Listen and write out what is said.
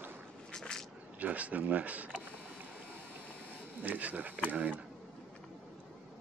Just a mess it's left behind.